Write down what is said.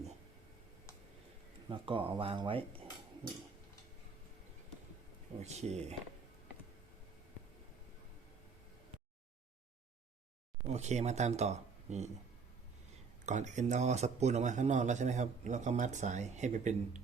แล้วก็เอาวางไว้ โอเค โอเคมาตามต่อ นี่ ก่อนอื่นเราเอาสปูลออกมาข้างนอกแล้วใช่ไหมครับ แล้วก็มัดสายให้ไปเป็น